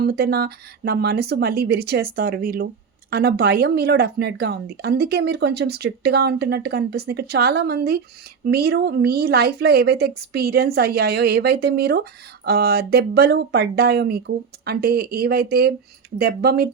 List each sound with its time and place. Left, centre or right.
0.0 s speech: right